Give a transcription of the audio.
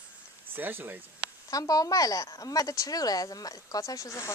30来斤。他们把我卖了，卖的吃肉了，还是卖？刚才说是好。